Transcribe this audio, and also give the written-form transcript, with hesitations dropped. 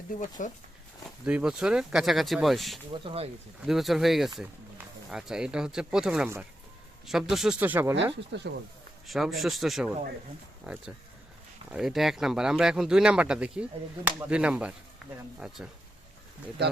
2 বছর। 2 বছরের কাছাকাছি বয়স। 2 বছর হয়ে গেছে। 2 বছর হয়ে গেছে। আচ্ছা, এটা হচ্ছে প্রথম নাম্বার। সব তো সুস্থ সবল না? হ্যাঁ, সুস্থ সবল। সব সুস্থ সবল। আচ্ছা, এটা এক নাম্বার। আমরা এখন 2 নাম্বারটা দেখি। এই যে 2 নম্বর। 2 নাম্বার। দেখেন। আচ্ছা, এটা।